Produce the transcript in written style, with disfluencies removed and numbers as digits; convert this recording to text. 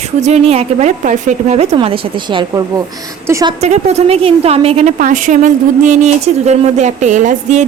সুজনি একেবারে পারফেক্টভাবে তোমাদের সাথে শেয়ার করব। তো সব থেকে প্রথমে কিন্তু আমি এখানে 500 ml দুধ নিয়ে নিয়েছি। দুধের মধ্যে একটা এলাচ দিয়ে